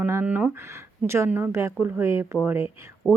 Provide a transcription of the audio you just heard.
শোনানোর জন্য ব্যাকুল হয়ে পড়ে।